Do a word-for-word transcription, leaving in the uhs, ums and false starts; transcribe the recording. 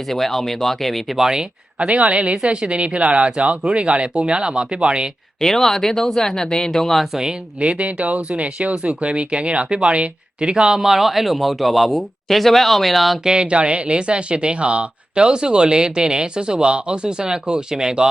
စစ်ပွဲအောင်မြင်သွားခဲ့ပြီဖြစ်ပါတယ်။အသင်းကလည်းလေးဆယ့်ရှစ်သင်းကြီးဖြစ်လာတာကြောင့် group တွေကလည်းပိုများလာမှာဖြစ်ပါတယ်။အရင်တော့အသင်းသုံးဆယ့်နှစ်သင်းတုန်းကဆိုရင်လေးသင်းတအုပ်စုနဲ့ရှစ်အုပ်စုခွဲပြီးကန်ခဲ့တာဖြစ်ပါတယ်။ဒီတစ်ခါမှာတော့အဲ့လိုမဟုတ်တော့ပါဘူး။ခြေစစ်ပွဲအောင်မြင်လာခဲ့ကြတဲ့လေးဆယ့်ရှစ်သင်းဟာတအုပ်စုကိုလေးသင်းနဲ့စုစုပေါင်းအုပ်စုဆယ့်နှစ်ခုယှဉ်ပြိုင်သွား